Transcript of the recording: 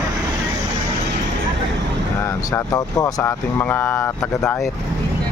Ayan, shoutout po sa ating mga taga-Daet.